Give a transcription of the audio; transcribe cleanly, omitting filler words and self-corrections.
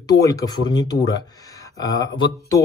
Только фурнитура. Вот.